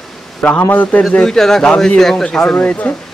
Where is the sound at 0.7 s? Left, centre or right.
Left.